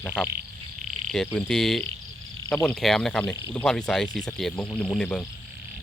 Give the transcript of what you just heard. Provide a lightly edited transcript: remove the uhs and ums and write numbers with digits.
นะครับ เขตพื้นที่ ตำบลแขมนะครับนี่อุทุมพรพิสัยศรีสะเกษเบิ่งผมจะหมุนในเบิ่ง